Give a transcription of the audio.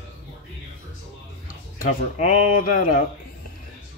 Cover all that up.